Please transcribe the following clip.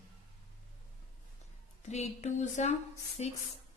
3 2s are 6.